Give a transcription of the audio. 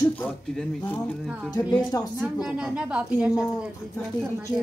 باید پیرن می تو بگیرن. تو بیش تا سی. نه، نه، نه، با پیرن. ایما فقیری که.